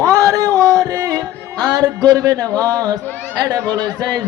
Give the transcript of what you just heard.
ওরে ওরে, আঁর গরিবে নওয়াজ এডে বলে যাই।